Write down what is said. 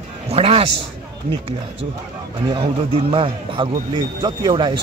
भडास निक्ल्यो आज। अनि आउँदो दिनमा भागोपले जति एउटा।